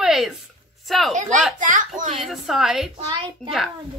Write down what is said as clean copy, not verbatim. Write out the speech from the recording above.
Anyways, so let's put these aside. Like yeah.